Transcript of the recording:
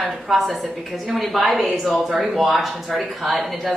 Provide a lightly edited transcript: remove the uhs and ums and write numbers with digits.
To process it because, you know, when you buy basil, it's already washed and it's already cut and it does.